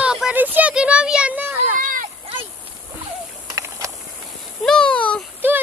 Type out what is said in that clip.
Parecía que no había nada. No, tuve